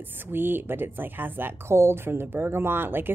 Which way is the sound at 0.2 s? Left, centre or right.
Right.